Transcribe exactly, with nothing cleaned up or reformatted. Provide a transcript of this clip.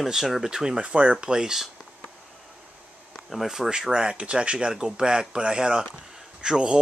Center between my fireplace and my first rack. It's actually got to go back, but I had to drill holes.